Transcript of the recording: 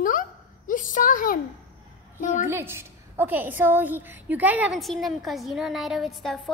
No, you saw him. He glitched. Okay, so you guys haven't seen them because you know Nirav, it's the